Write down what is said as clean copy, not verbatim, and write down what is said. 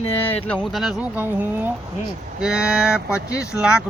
ને એટલે હું તને શું કહું હું કે 25 લાખ.